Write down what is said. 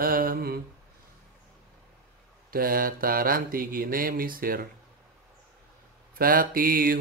Dataran tinggine Mesir. Faqih.